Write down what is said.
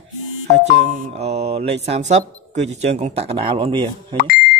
ហើយជើងលេខ30គឺជាជើងកុងតាក់កណ្ដាលបងប្អូនវាឃើញទេ?